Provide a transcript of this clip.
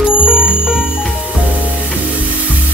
(no speech)